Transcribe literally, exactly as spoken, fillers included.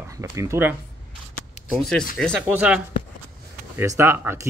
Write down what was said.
la pintura. Entonces, esa cosa está aquí.